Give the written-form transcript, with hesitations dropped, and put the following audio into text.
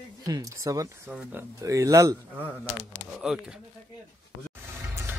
সাবান এই লাল। লাল। ওকে।